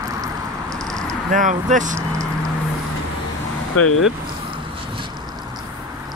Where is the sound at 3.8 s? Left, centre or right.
Left.